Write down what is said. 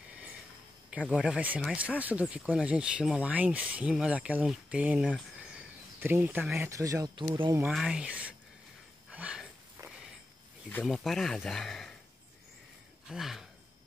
Que agora vai ser mais fácil do que quando a gente filma lá em cima daquela antena, 30 metros de altura ou mais. Olha lá. Ele deu uma parada. Olha lá.